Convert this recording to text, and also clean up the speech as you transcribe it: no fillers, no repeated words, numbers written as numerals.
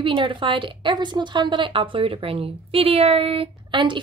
Be notified every single time that I upload a brand new video. And if